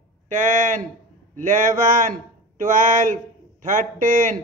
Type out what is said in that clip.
10, 11, 12, 13.